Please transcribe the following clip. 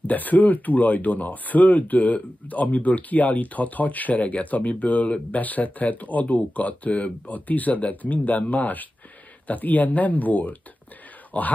De földtulajdona, föld, amiből kiállíthat hadsereget, amiből beszedhet adókat, a tizedet, minden mást. Tehát ilyen nem volt. A